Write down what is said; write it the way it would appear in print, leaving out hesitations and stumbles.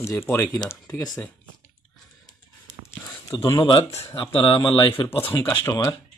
যে পরে কিনা, ঠিক আছে। তো ধন্যবাদ, আপনারা আমার লাইফের প্রথম কাস্টমার।